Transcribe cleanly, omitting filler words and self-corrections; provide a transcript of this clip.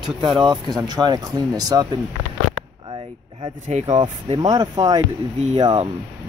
Took that off because I'm trying to clean this up, and I had to take off. They modified the